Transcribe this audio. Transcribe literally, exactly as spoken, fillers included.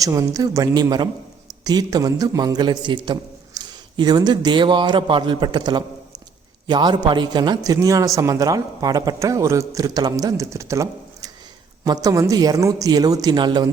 வந்து வன்னி மரம், தீர்த்தம் வந்து மங்கள தீர்த்தம். இது வந்து தேவார பாடல் பெற்ற தலம். யார் பாடியிருக்கான்னா திருஞான சம்பந்தரால் பாடப்பட்ட ஒரு திருத்தலம் தான் இந்த திருத்தலம். மொத்தம் வந்து இரநூத்தி எழுபத்தி நாலில் வந்து.